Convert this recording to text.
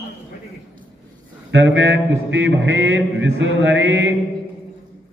दरम्यान कुस्ती बाहेर विसर झाली.